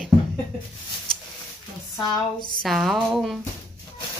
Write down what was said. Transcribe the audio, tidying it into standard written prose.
Com sal. Sal.